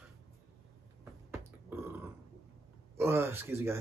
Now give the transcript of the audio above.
Excuse me, guys.